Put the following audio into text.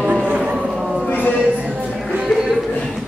Quizzes.